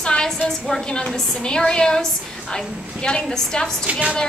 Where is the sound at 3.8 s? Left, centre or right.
Right.